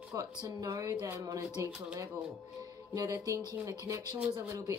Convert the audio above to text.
got to know them on a deeper level. You know, they're thinking the connection was a little bit